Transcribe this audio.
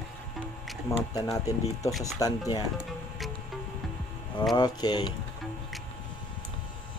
Mount na natin dito sa stand niya. Okay.